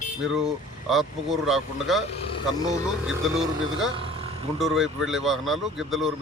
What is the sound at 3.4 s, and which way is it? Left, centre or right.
Speech, right.